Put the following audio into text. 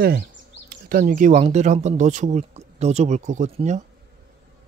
일단 여기 왕대를 한번 넣어줘 볼 거거든요.